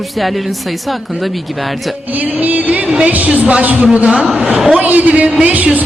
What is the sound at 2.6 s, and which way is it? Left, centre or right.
A woman's voice, right.